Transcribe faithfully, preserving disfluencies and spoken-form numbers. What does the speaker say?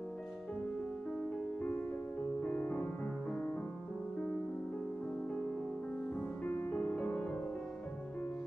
(no speech)